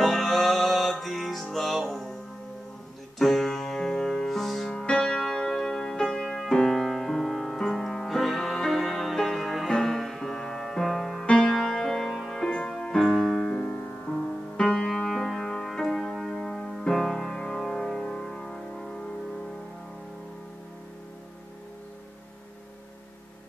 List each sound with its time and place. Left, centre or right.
0.0 s music: centre
3.2 s music: centre
4.6 s music: centre
11.5 s keyboard: centre
14.6 s music: centre